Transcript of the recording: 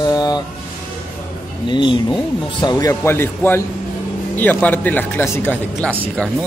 No sabría cuál es cuál. Y aparte las clásicas de clásicas, ¿no?